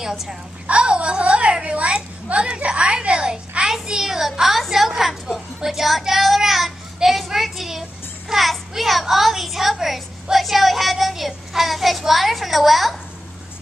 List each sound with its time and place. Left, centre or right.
0.7 s a sound: right; by 5.4 s centre
5.6 s child singing: centre
9.0 s speech: centre
10.3 s child singing: centre